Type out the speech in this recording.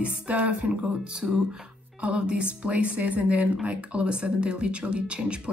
Stuff and go to all of these places, and then like all of a sudden they literally change plans.